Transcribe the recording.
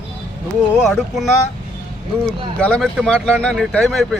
నువ్వు అడుక్కున్నా, నువ్వు గలమెత్తి మాట్లాడినా నీ టైం అయిపోయింది.